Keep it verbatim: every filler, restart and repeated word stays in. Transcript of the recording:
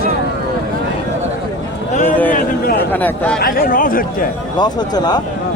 এই যে এখানে একটা লস হচ্ছে। লস হচ্ছে না?